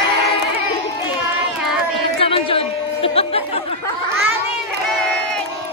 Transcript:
Saman jud.